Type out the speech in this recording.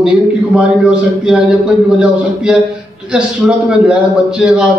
नींद की खुमारी में हो सकती है या कोई भी वजह हो सकती है। तो इस सूरत में जो है बच्चे का।